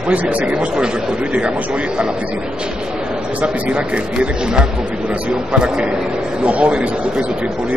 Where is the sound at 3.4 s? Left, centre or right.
Right.